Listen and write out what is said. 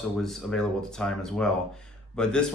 Was available at the time as well. But this